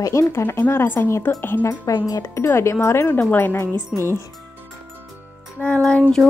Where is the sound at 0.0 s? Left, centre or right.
Left.